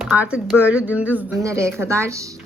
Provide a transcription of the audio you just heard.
Artık böyle dümdüz nereye kadar?